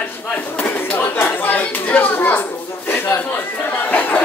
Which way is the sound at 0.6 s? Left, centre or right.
Left.